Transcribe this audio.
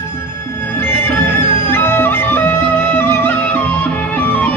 (no speech)